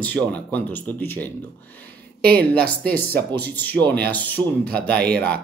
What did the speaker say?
A quanto sto dicendo, è la stessa posizione assunta da.